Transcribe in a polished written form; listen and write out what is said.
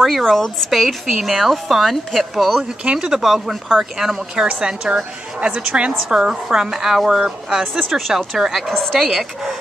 4-year-old spayed female fawn pit bull who came to the Baldwin Park Animal Care Center as a transfer from our sister shelter at Castaic.